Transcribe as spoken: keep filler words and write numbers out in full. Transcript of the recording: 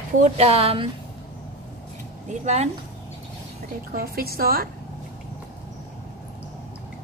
Put um this one, what they call fish sauce.